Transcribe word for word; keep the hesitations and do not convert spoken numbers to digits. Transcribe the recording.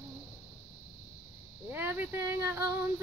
Everything I own's